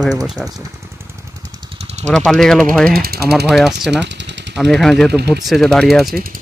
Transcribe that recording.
হয়ে বসে আছে। ওরা পালিয়ে গেল ভয়ে, আমার ভয়ে আসছে না। আমি এখানে যেহেতু ভূত সেজে দাঁড়িয়ে আছি।